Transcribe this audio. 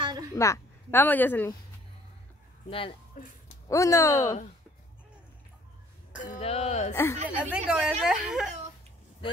Va, vamos, Jocelyn. Dale. Uno. Dos. Así como voy a hacer.